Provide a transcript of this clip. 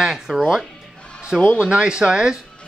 Math, all right? So all the naysayers,